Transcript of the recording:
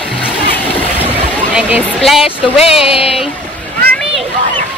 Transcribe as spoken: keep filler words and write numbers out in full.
And get splashed away. Mommy!